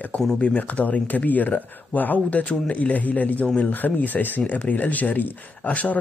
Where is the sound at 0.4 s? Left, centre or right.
Left.